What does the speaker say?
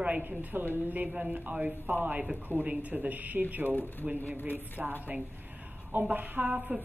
Break until 11:05 according to the schedule when we're restarting. On behalf of